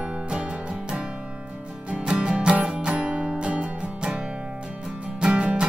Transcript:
(no speech)